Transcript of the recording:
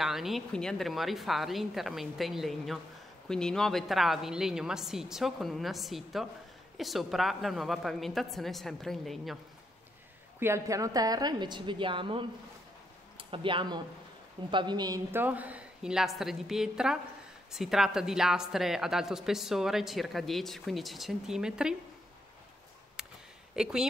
Piani, quindi andremo a rifarli interamente in legno, quindi nuove travi in legno massiccio con un assito e sopra la nuova pavimentazione sempre in legno. Qui al piano terra invece vediamo, abbiamo un pavimento in lastre di pietra, si tratta di lastre ad alto spessore, circa 10-15 cm, e qui